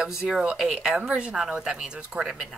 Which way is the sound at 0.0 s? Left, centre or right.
Centre.